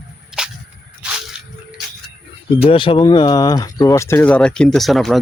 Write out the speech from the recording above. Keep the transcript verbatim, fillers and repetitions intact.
তো দেশ এবং আহ, প্রবাস থেকে যারা কিনতেছেন আপনারা।